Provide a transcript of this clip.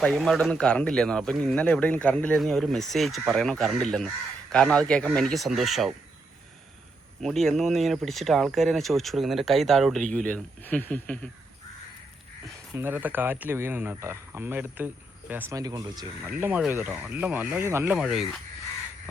പയ്യന്മാരുടെ ഒന്നും കറണ്ട് ഇല്ലെന്നാണ്. അപ്പം ഇന്നലെ എവിടെയെങ്കിലും കറണ്ട് ഇല്ലെന്ന് അവർ മെസ്സേജ് അയച്ച് പറയണം കറണ്ട് ഇല്ലെന്ന്. കാരണം അത് കേൾക്കുമ്പോൾ എനിക്ക് സന്തോഷമാവും. മുടി എന്നും ഒന്നും ഇങ്ങനെ പിടിച്ചിട്ട് ആൾക്കാർ തന്നെ ചോദിച്ചു കൊടുക്കും, നിന്റെ കൈ താഴോട്ടിരിക്കൂലേന്ന്. ഇന്നലത്തെ കാറ്റിൽ വീണാണ് കേട്ടോ. അമ്മ എടുത്ത് ബേസ്മെൻറ്റിൽ കൊണ്ട് വെച്ച്. നല്ല മഴ പെയ്തു കേട്ടോ, നല്ല നല്ല നല്ല മഴ പെയ്തു.